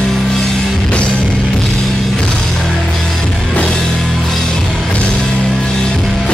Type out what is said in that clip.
(no speech)